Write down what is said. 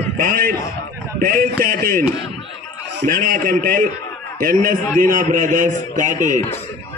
Point 12-13. Medavakkam 12, NS Deena Brothers 13.